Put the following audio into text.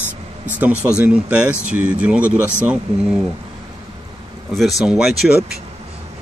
Estamos fazendo um teste de longa duração com a versão White Up.